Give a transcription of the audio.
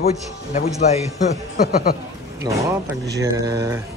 Nebuď zlej. No, takže.